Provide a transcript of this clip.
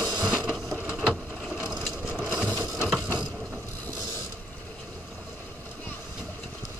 (no speech)